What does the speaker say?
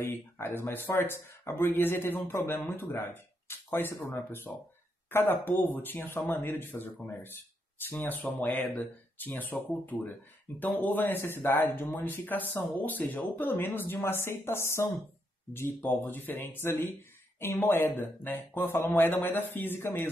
Aí áreas mais fortes, a burguesia teve um problema muito grave. Qual é esse problema, pessoal? Cada povo tinha sua maneira de fazer comércio, tinha sua moeda, tinha sua cultura. Então houve a necessidade de uma unificação, ou seja, ou pelo menos de uma aceitação de povos diferentes ali em moeda, né? Quando eu falo moeda, moeda física mesmo.